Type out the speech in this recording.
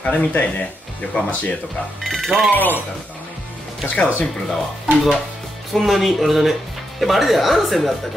あれ見たいね、横浜市営とか。ああ。歌しカードシンプルだわ。本当だ。そんなにあれだね。やっぱあれだよ、アンセムだったか。